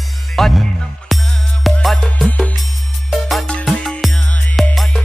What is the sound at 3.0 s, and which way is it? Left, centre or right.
Music, centre.